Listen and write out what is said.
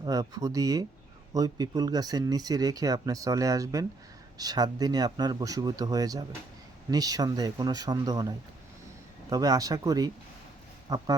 ফু দিয়ে ওই পিপুল গাছের নিচে রেখে আপনি চলে আসবেন। 7 দিনে আপনার বশীভূত হয়ে যাবে, নিঃসন্দেহে, কোনো সন্দেহ নাই। তবে আশা করি আপনার।